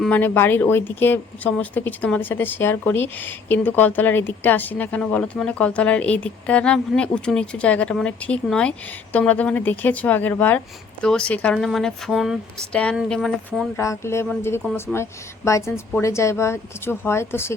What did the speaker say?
মানে বাড়ির ওই দিকে সমস্ত কিছু তোমাদের সাথে শেয়ার করি, কিন্তু কলতলার এই দিকটা আসি না কেন বলো তো? মানে কলতলার এই দিকটা না মানে উঁচু নিচু জায়গাটা মানে ঠিক নয়, তোমরা তো মানে দেখেছো আগের বার। তো সে কারণে মানে ফোন স্ট্যান্ডে মানে ফোন রাখলে মানে যদি কোনো সময় বাই চান্স পড়ে যায় বা কিছু হয়, তো সে।